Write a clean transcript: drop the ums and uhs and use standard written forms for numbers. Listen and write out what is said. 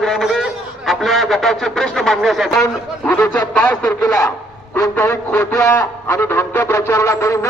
मध्ये आपल्या गटाचे प्रश्न मांडण्यासाठी उद्याच्या 5 तारखेला कोणत्याही खोट्या आणि भ्रामत्या प्रचाराला बळी न.